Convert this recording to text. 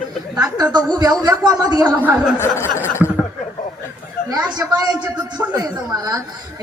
Doctor तर उभ्या उभ्या कोमात गेला महाराज. या अशा बायांच्या तर तोंड येतं महाराज.